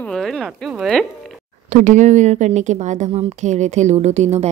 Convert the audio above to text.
तो dinner winner करने के बाद हम खेल रहे थे लूडो तीनों।